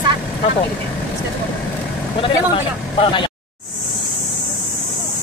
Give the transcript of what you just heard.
Opo. Yan mga kaya. Kaya.